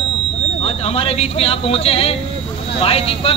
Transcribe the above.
आज हमारे बीच में आप पहुंचे हैं भाई दीपक।